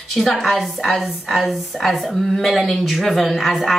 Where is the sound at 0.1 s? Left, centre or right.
Centre.